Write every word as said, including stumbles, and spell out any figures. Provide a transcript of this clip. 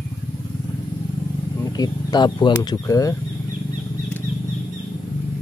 Ini kita buang juga.